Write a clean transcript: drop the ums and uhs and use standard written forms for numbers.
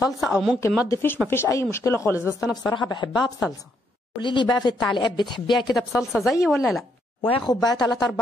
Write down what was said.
صلصه أو ممكن ما تضيفيش، مفيش اي مشكلة خالص، بس أنا بصراحة بحبها بصلصه. قولي لي بقى في التعليقات بتحبيها كده بصلصه زيي ولا لا. وهاخد بقى 3 4.